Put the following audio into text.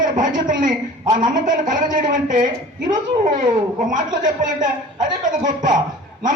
బాధ్యతల్ని ఆ నమ్మకాన్ని కలగజేయడం అంటే ఈరోజు ఒక మాటలో చెప్పాలంటే అదే పెద్ద గొప్ప.